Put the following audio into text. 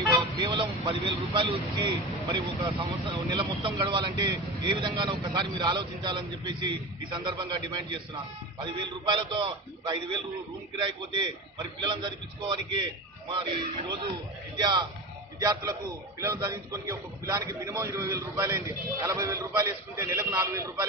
కేవలం 10,000 రూపాయలు ఇచ్చి మరి ఒక సంవత్సరం నెల మొత్తం గడవాలంటే ఏ విధంగానో ఒక్కసారి మీరు ఆలోచించాలని చెప్పేసి ఈ సందర్భంగా డిమాండ్ చేస్తున్నాను. 10,000 రూపాయలతో 5,000 రూమ్ కిరాయి పోతే మరి పిల్లలను చదివించుకోవడానికి మరి ఈరోజు విద్యార్థులకు పిల్లలు చదివించుకోనికి ఒక్కొక్క పిల్లానికి మినిమం 20,000 రూపాయలైంది. 40,000 రూపాయలు వేసుకుంటే నెలకు 4,000 రూపాయలు.